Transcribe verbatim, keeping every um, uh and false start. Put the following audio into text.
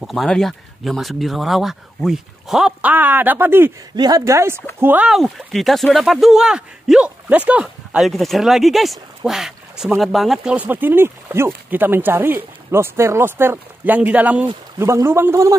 Mau kemana dia? Dia masuk di rawa-rawa. Wih, hop, ah, dapat nih. Lihat guys. Wow, kita sudah dapat dua. Yuk, let's go. Ayo kita cari lagi guys. Wah, semangat banget kalau seperti ini nih. Yuk, kita mencari lobster-lobster yang di dalam lubang-lubang teman-teman.